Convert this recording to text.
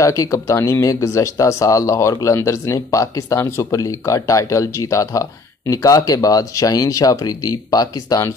की कप्तानी में गुज़श्ता साल लाहौर कलंदर्स ने पाकिस्तान सुपर लीग का टाइटल जीता था। निकाह के बाद शाहीन शाह अफरीदी पाकिस्तान।